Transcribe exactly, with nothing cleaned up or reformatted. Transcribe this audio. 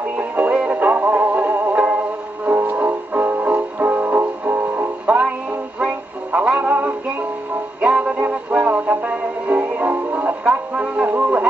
Be the way to go home. Buying drinks, a lot of ginks gathered in a swell cafe. A Scotsman who